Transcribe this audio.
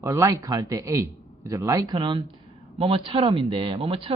Alike 할 때 A. 그죠? like는 뭐뭐처럼인데 뭐뭐처럼.